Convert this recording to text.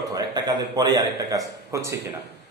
একটা কাজের পরেই আরেকটা কাজ হচ্ছে কিনা।